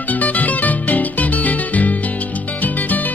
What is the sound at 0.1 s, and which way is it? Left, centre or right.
Music, left.